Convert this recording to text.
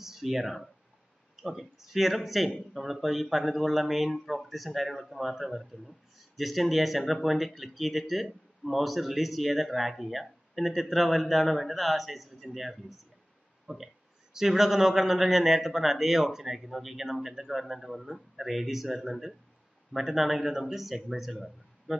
Sphere ആണ്. Okay, സ്ഫിയറും same, നമ്മളിപ്പോൾ ഈ പറഞ്ഞതുപോലുള്ള മെയിൻ പ്രോപ്പർട്ടീസും കാര്യങ്ങളൊക്കെ മാത്രമേ വരത്തുള്ളൂ. ജസ്റ്റ് എന്ത് ചെയ്യുക, central point click ചെയ്തിട്ട് മൗസ് റിലീസ് ചെയ്യാതെ ഡ്രാഗ് ചെയ്യുക. എന്നിട്ട് എത്ര വലുതാണോ വേണ്ടത് ആ സൈസിൽ വെച്ച് എന്ത് ചെയ്യുക, റിലീസ് ചെയ്യുക. ഓക്കെ, സോ ഇവിടെയൊക്കെ നോക്കണമെന്നുണ്ടെങ്കിൽ ഞാൻ നേരത്തെ പറഞ്ഞ അതേ ഓപ്ഷൻ ആയിരിക്കും. നോക്കിക്കഴിഞ്ഞാൽ നമുക്ക് എന്തൊക്കെ വരുന്നുണ്ട്, ഒന്ന് റേഡിയസ് വരുന്നുണ്ട്, മറ്റൊന്നാണെങ്കിലും നമുക്ക് സെഗ്മെന്റ്സുകൾ വരുന്നുണ്ട്.